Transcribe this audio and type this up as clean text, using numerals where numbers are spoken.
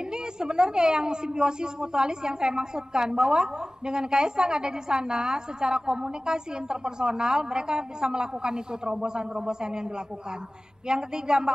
Ini sebenarnya yang simbiosis mutualis yang saya maksudkan, bahwa dengan Kaesang ada di sana, secara komunikasi interpersonal mereka bisa melakukan itu terobosan-terobosan yang dilakukan. Yang ketiga, Mbak.